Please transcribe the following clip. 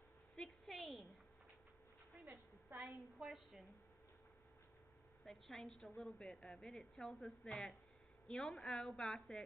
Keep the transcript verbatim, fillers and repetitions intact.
sixteen, pretty much the same question. They've changed a little bit of it. It tells us that M O bisects